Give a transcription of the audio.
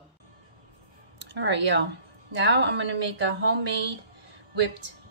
All right, y'all. Now I'm gonna make a homemade whipped